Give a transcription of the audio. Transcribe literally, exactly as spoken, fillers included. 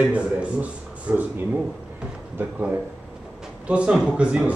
Srednja vrednost kroz I M U. Dakle, To sam vam pokazivao.